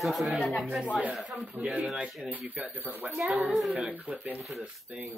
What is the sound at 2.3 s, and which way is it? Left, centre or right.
Speech, right.